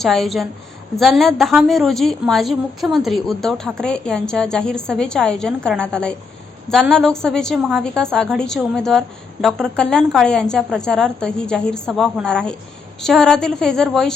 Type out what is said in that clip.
आयोजन. जालन्यात 10 मे रोजी माजी मुख्यमंत्री उद्धव ठाकरे यांच्या जाहीर सभेचे आयोजन करण्यात आलंय. जालना लोकसभेचे महाविकास आघाडीचे उमेदवार डॉक्टर कल्याण काळे यांच्या प्रचारार्थ ही जाहीर सभा होणार आहे. शहरातील फेजर बॉईज.